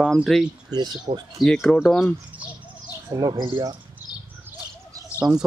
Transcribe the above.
Palm tree, ये croton, Son of India. Sons.